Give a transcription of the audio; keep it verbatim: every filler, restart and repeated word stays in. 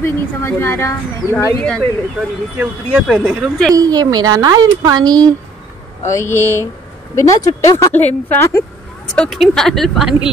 भी नहीं समझ में आ रहा, मैं हिंदी में जानती हूँ। सॉरी, नीचे उतरिए पहले। रुक जाइए। ये मेरा नारियल पानी और ये बिना छुट्टे वाले इंसान जो कि नारियल पानी।